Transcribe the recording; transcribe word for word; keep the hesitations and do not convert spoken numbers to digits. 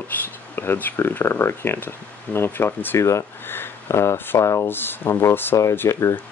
Head screwdriver, I can't, I don't know if y'all can see that. Uh, files on both sides. You got your